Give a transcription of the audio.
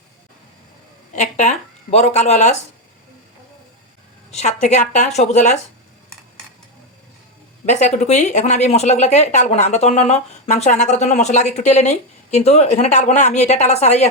একটা বড় কালো এলাচ, 7 থেকে 8টা সবুজ এলাচ। ব্যাস এতটুকুই। এখন আমি এই মশলাগুলোকে টালবো না, আমরা তো অন্যান্য মাংস রান্না করার জন্য মশলা আগে একটু টেলে নেই, কিন্তু এখানে টালবো না, আমি এটা টালা ছাড়াই।